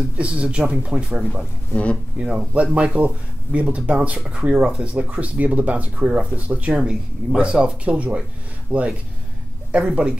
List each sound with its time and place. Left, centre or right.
0.2 s speech: centre